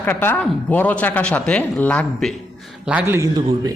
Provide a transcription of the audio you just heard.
চাকাটা বড় চাকার সাথে লাগবে, লাগলে কিন্তু ঘুরবে।